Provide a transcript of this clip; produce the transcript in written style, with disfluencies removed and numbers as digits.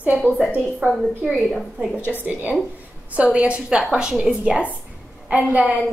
Samples that date from the period of the Plague of Justinian. So the answer to that question is yes. And then